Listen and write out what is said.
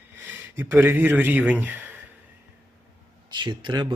І перевірю рівень. Чи треба.